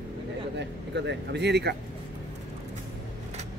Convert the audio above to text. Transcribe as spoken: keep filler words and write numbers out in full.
Ikut eh, ikut eh. Habis ini Rika.